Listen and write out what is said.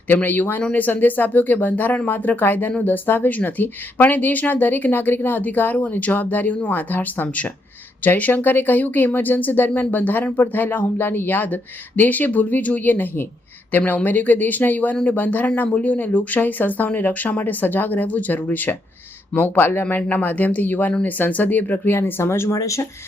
તેમણે યુવાનોને સંદેશ આપ્યો કે બંધારણ માત્ર કાયદાનો દસ્તાવેજ નથી, પણ એ દેશના દરેક નાગરિકના અધિકારો અને જવાબદારીઓનો આધારસ્તંભ છે. જયશંકરે કહ્યું કે ઇમરજન્સી દરમિયાન બંધારણ પર થયેલા હુમલાની યાદ દેશે ભૂલવી જોઈએ નહીં. તેમણે ઉમેર્યું કે દેશના યુવાનોને બંધારણના મૂલ્યો અને લોકશાહી સંસ્થાઓની રક્ષા માટે સજાગ રહેવું જરૂરી છે. મોક પાર્લામેન્ટના માધ્યમથી યુવાનોને સંસદીય પ્રક્રિયાની સમજ મળે છે.